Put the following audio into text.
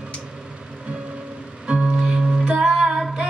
だって。